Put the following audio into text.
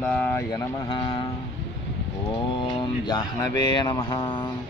నమః. ఓం జాహ్నవే నమః.